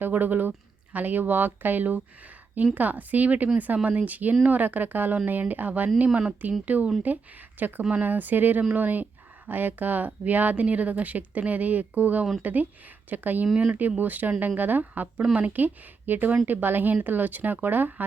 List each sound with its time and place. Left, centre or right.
0.0 s speech: right
7.8 s speech: right
8.0 s speech: right
15.0 s a woman's voice: centre
15.4 s speech: right